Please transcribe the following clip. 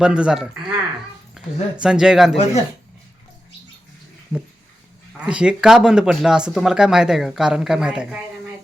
बंद झालं. हा. संजय गांधी. मग हे का बंद पडलं असं तुम्हाला काय माहित आहे का? कारण काय माहित आहे का? काय नाही माहित.